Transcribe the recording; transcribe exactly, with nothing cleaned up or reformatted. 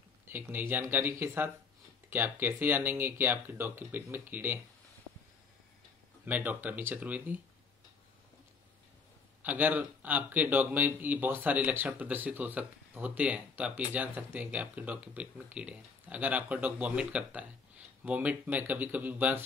एक नई जानकारी के साथ कि आप कैसे जानेंगे कि आपके डॉग के पेट में कीड़े हैं। मैं डॉक्टर अमित चतुर्वेदी। अगर आपके डॉग में ये बहुत सारे लक्षण प्रदर्शित हो सक होते हैं तो आप ये जान सकते हैं कि आपके डॉग के पेट में कीड़े हैं। अगर आपका डॉग वॉमिट करता है, वॉमिट में कभी कभी वन।